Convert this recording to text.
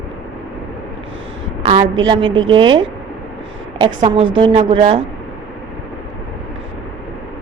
আর দিলাম এদিকে 1 চামচ ধনিয়া গুঁড়া।